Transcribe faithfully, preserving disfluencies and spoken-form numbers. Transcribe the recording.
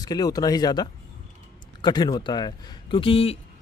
के लिए उतना ही ज़्यादा कठिन होता है, क्योंकि।